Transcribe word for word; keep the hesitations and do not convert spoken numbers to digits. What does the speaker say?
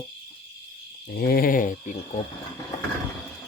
นี่ปิ้งกบ.